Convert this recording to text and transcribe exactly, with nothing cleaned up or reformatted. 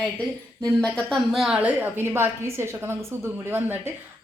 ആയിട്ട് നിന്നൊക്കെ തന്ന ആള്. അപ്പൊ ഇനി ബാക്കി വിശേഷമൊക്കെ നമുക്ക് സുധും കൂടി വന്നിട്ട്.